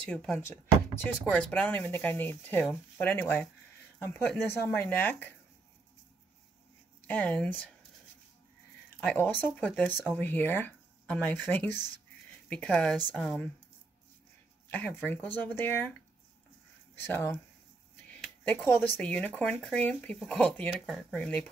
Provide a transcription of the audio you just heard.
Two punches, two squares, but I don't even think I need two. But anyway, I'm putting this on my neck, and I also put this over here on my face because I have wrinkles over there. So they call this the unicorn cream. People call it the unicorn cream. They